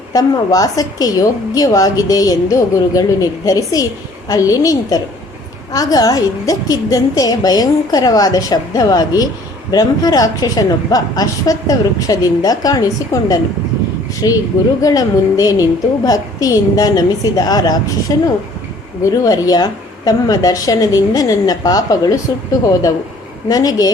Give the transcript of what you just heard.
ತಮ್ಮ ವಾಸಕ್ಕೆ ಯೋಗ್ಯವಾಗಿದೆ ಎಂದು ಗುರುಗಳು ನಿರ್ಧರಿಸಿ ಅಲ್ಲಿ ನಿಂತರು. ಆಗ ಇದ್ದಕ್ಕಿದ್ದಂತೆ ಭಯಂಕರವಾದ ಶಬ್ದವಾಗಿ ಬ್ರಹ್ಮರಾಕ್ಷಸನೊಬ್ಬ ಅಶ್ವತ್ಥ ವೃಕ್ಷದಿಂದ ಕಾಣಿಸಿಕೊಂಡನು. ಶ್ರೀ ಗುರುಗಳ ಮುಂದೆ ನಿಂತು ಭಕ್ತಿಯಿಂದ ನಮಿಸಿದ ಆ ರಾಕ್ಷಸನು, ಗುರುವರ್ಯ, ತಮ್ಮ ದರ್ಶನದಿಂದ ನನ್ನ ಪಾಪಗಳು ಸುಟ್ಟು ಹೋದವು. ನನಗೆ